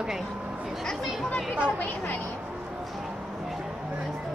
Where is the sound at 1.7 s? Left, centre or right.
Left.